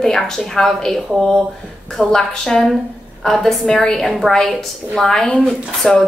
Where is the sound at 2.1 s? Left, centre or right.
Centre.